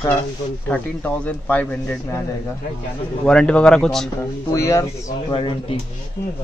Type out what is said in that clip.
का 13,500 में आ जाएगा। वारंटी वगैरह कुछ? 2 years warranty.